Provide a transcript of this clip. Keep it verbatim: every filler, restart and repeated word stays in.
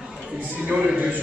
Il Signore Gesù.